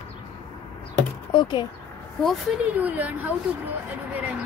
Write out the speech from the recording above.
Okay, hopefully you learn how to grow aloe vera in